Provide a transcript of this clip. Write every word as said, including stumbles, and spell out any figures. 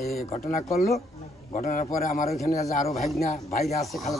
ঘটনা করলো। ঘটনার পরে আমার ওইখানে যে আরও ভাইনা ভাইরা আছে, খালা।